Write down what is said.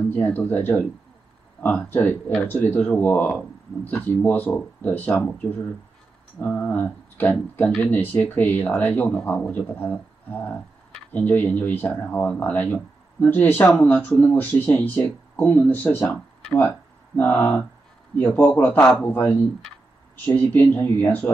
文件都在这里啊，这里都是我自己摸索的项目，就是感觉哪些可以拿来用的话，我就把它研究研究一下，然后拿来用。那这些项目呢，除能够实现一些功能的设想外，那也包括了大部分学习编程语言所。